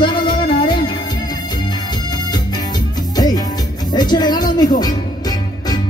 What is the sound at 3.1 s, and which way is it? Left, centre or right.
Music, centre.